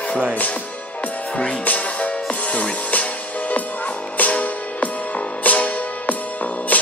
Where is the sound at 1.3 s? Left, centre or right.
Left.